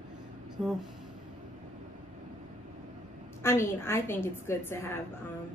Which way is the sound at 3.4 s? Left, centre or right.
Centre.